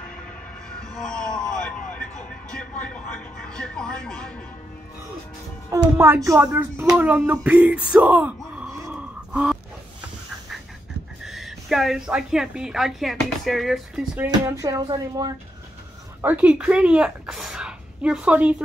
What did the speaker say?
God! Nicole, get right behind me. Get behind me. Oh my god, there's blood on the pizza! Guys, I can't be serious with these 3 a.m. channels anymore. Arcade Craniacs, you're funny.